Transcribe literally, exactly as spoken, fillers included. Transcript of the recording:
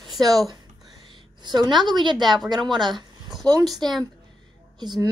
So, so now that we did that, we're gonna wanna clone stamp his